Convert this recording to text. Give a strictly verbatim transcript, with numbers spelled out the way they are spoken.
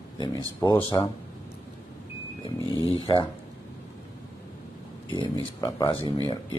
De mi esposa, de mi hija y de mis papás y mi, y